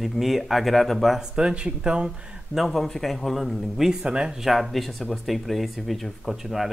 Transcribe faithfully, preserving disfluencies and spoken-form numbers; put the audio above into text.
Ele me agrada bastante, então não vamos ficar enrolando linguiça, né? Já deixa seu gostei para esse vídeo continuar.